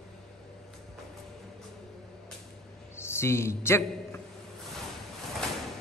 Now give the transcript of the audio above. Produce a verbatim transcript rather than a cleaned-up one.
시작.